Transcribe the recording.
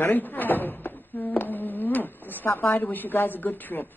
Honey. Hi. Just stopped by to wish you guys a good trip.